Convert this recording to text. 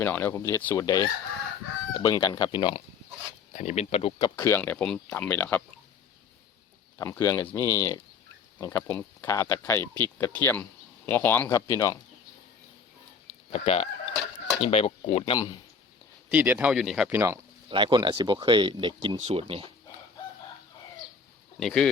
พี่น้องเดี๋ยวผมจะเฮ็ดสูตรใด เบิ่งกันครับพี่น้อง อันนี้เป็นปลาดุกกับเครื่องเดี๋ยวผมตำไปแล้วครับ ตำเครื่องก็จะมี นี่ครับผมข่าตะไคร้พริกกระเทียม หัวหอมครับพี่น้อง แล้วก็ มีใบมะกรูดน้ำ ที่เด็ดเฮาอยู่นี่ครับพี่น้องหลายคนอาจสิบ่เคยได้กินสูตรนี้ นี่คื